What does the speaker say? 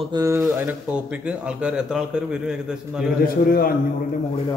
നമുക്ക് അതിന്റെ ടോപ്പിക്ക് ആൾക്കാർ എത്ര ആൾക്കാർ വരും ഏകദേശം? ഏകദേശം ഒരു 500-ന്റെ മുകളിൽ.